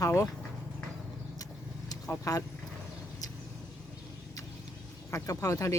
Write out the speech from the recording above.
ผา ข้าวผัด ผัดกะเพราทะเล